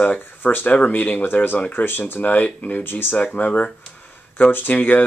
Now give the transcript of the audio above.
First ever meeting with Arizona Christian tonight, new GSAC member. Coach, team you guys